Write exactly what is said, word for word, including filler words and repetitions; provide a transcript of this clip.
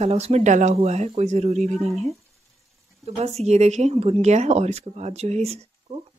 मसाला उसमें डला हुआ है, कोई ज़रूरी भी नहीं है। तो बस ये देखें भुन गया है और इसके बाद जो है इसको।